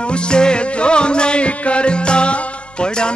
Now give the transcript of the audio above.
से जो नहीं करता पढ़ा।